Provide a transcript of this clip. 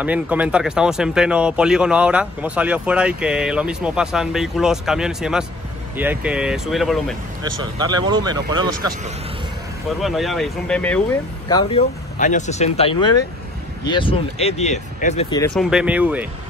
También comentar que estamos en pleno polígono ahora, que hemos salido fuera y que lo mismo pasan vehículos, camiones y demás, y hay que subir el volumen. Eso es, darle volumen o poner los cascos. Pues bueno, ya veis, un BMW Cabrio, año 69, y es un E10, es decir, es un BMW.